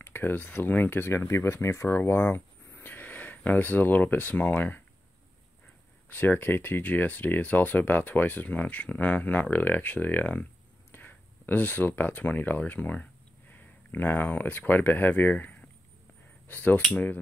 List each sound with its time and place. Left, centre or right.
0.0 s speech: left
6.0 s speech: left
16.4 s cutlery: left
16.9 s speech: left